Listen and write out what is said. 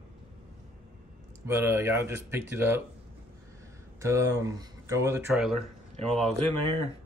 But yeah, I just picked it up to go with the trailer. And while I was in there,